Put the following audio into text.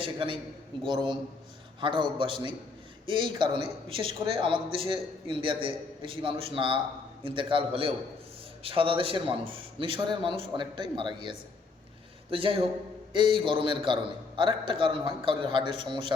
সেখানেই গরম, হাঁটা অভ্যাস নেই। এই কারণে বিশেষ করে আমাদের দেশে ইন্ডিয়াতে বেশি মানুষ না ইন্তেকাল হলেও সাদা দেশের মানুষ, মিশরের মানুষ অনেকটাই মারা গিয়েছে। তো যাই হোক, এই গরমের কারণে। আর একটা কারণ হয় কারোর হার্টের সমস্যা।